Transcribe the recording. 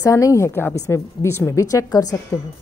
ऐसा नहीं है कि आप इसमें बीच में भी चेक कर सकते हो।